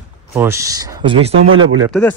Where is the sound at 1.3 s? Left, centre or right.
Right.